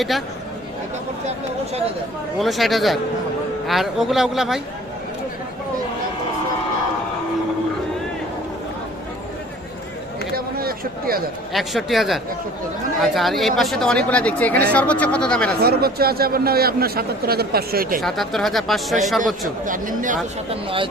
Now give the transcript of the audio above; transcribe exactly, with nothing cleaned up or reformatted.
এটা? এটা পড়ছে আপনার উনষাট হাজার। উনষাট হাজার। আর ওগুলা ওগুলা ভাই? এটা মনে হয় একষট্টি হাজার। একষট্টি হাজার। একষট্টি হাজার। মানে আচ্ছা, আর এই পাশে তো অনেকগুলা দেখছি, এখানে সর্বোচ্চ কত দামের আছে? সর্বোচ্চ আছে আপনার ওই আপনার সাতাত্তর হাজার পাঁচশো, এটাই। সাতাত্তর হাজার পাঁচশো সর্বোচ্চ। আর নিম্নে আছে সাতান্ন।